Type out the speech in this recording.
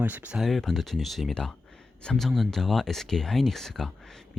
3월 14일 반도체 뉴스입니다. 삼성전자와 SK하이닉스가